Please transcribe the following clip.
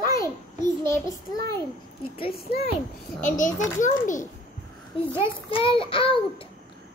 Slime. His name is Slime. Little Slime. And there's a zombie. He just fell out.